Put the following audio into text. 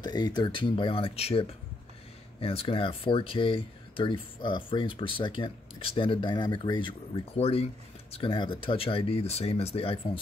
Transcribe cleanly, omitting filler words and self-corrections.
The A13 Bionic chip, and it's going to have 4K, 30 frames per second, extended dynamic range recording. It's going to have the Touch ID, the same as the iPhone.